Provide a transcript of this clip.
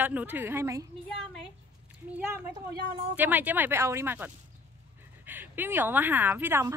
หนูถือให้ไหม มีย่าไหม มีย่าไหมต้องเอาย่าล่อ เจ๊ใหม่เจ๊ใหม่ไปเอานี่มาก่อน พี่เหมียวมาหาพี่ดำ